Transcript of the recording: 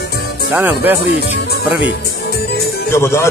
Sanel Behlić prvi.